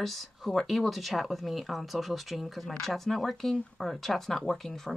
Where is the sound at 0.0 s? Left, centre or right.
Centre.